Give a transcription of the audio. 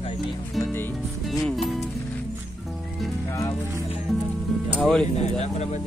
આ ઓરિજિનલ.